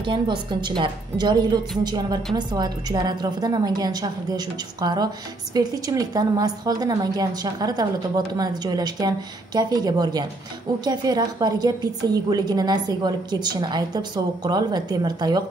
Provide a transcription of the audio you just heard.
Bosqinchilar. Joriy yil 30 yanvar kuni soat 3lar atrofida Namangan shahrida yashovchi fuqaro spirtli ichimlikdan mast holda Namangan shahari Davlatobod tumanida joylashgan kafega borgan. U kafe rahbariga pitsa yeguligini nasiyaga olib ketishini aytib, sovuq qurol va temir tayoq.